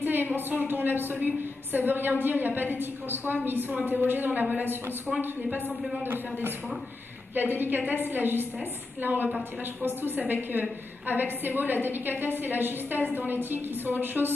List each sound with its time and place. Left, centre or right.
0.0 s a sound: right
0.5 s a woman's voice: right
6.0 s a woman's voice: right
9.8 s a woman's voice: right